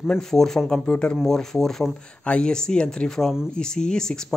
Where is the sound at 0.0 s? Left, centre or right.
Centre.